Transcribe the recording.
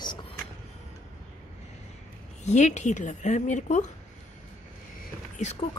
ये ठीक लग रहा है मेरे को, इसको।